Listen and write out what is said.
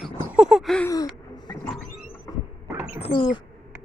คือ